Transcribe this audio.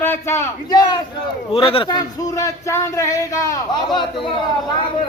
विजय असो. पूरग्रस्त. सूरज चांद रहेगा. बाबा तुम्हाला.